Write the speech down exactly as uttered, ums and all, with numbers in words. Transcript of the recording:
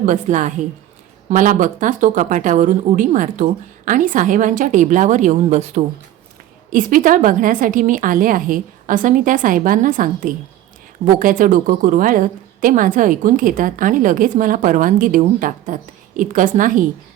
बसला आहे. मला बघताच तो कपाटावरून उडी मारतो आणि साहेबांच्या टेबलावर येऊन बसतो. इस्पितळ बघण्यासाठी मी आले आहे असं मी त्या साहेबांना सांगते. बोक्याचं डोकं कुरवाळत ते माझं ऐकून घेतात आणि लगेच मला परवानगी देऊन टाकतात. इतकंच नाही.